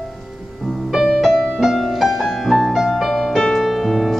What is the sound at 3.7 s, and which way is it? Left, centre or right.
Music, centre.